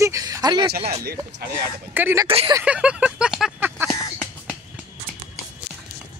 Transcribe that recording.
अरे. चला, लेट, 8:30 बजे. करीना.